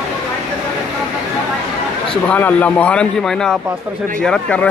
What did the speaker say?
सुभान अल्लाह, मुहर्रम की महीना आप आस्ताना शरीफ ज़ियारत कर रहे।